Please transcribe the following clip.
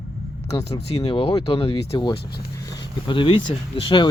Конструкційною вагою тонна 280. І подивіться, дешевий.